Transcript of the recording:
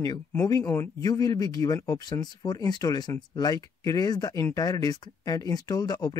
Moving on, you will be given options for installations like erase the entire disk and install the operating